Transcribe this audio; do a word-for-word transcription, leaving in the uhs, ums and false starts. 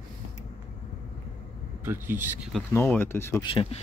Практически как новая, то есть вообще.